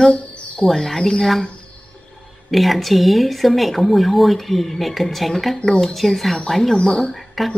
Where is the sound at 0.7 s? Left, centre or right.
Centre.